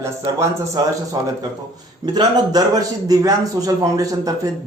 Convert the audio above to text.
आपल्या सर्वांचं सहर्ष स्वागत करतो. मित्रांनो, दरवर्षी दिव्यांग सोशल फाउंडेशन तर्फे.